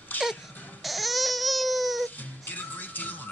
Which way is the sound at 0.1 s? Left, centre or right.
Left.